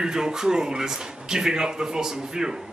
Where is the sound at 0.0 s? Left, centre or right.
Right.